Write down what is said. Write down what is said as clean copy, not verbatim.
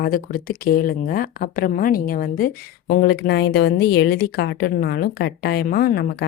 காது கொடுத்து கேளுங்க. அப்புறமா நீங்கள் வந்து உங்களுக்கு நான் இதை வந்து எழுதி காட்டணுன்னாலும் கட்டாயமாக நம்ம.